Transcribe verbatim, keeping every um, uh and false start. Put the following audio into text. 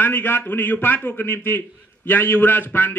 रानीघाट हुने यो बाटोको निम्ति यहाँ युवराज पाण्डे।